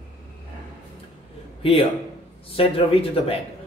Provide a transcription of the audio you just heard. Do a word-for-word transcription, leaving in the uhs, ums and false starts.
Here, said Ravi to the bag.